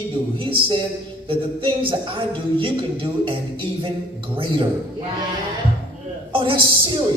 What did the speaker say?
Do? He said that the things that I do, you can do, and even greater. Wow. Oh, that's serious.